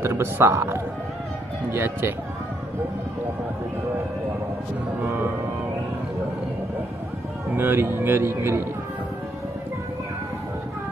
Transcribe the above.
Terbesar di Aceh. Wow. Ngeri, ngeri, ngeri.